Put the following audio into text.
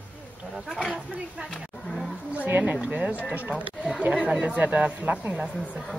Sehr nett, gell? Der Staub. Die darf das ja da flacken lassen sie.